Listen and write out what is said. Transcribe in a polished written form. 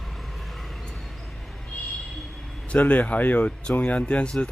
这里还有中央电视。